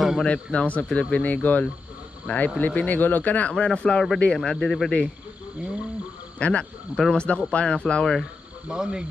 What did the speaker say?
Mo na naong sa Philippine Eagle. Na ay Philippine Eagle og kana mo na flower ba di ang naa diri ba di. Anak, pero mas dako pa na flower. Mao ni.